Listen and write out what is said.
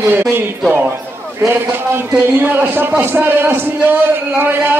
Per galanteria lascia passare la signora, la ragazza.